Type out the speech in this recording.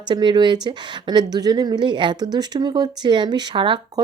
মেয়ে রয়েছে, মানে দুজনে মিলেই এত দুষ্টুমি করছে, আমি সারাক্ষণ।